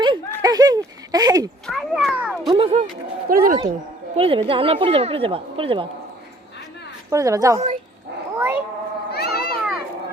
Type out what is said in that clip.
এই, এই, এই, মামা গো, পড়ে যাবে তো, পড়ে যাবে, যা না, পড়ে যাবা, পড়ে যাবা, পড়ে যাবা, পড়ে যাবা, যাও।